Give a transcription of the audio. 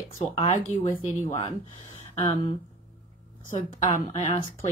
Or argue with anyone. So I ask, please.